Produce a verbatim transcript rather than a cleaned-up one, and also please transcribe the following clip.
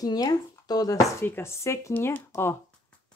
Todas fica sequinha, ó.